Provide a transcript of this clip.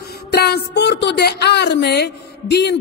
Transportul de arme din